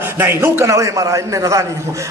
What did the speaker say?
Nainuka na wewe mara nne nadhani.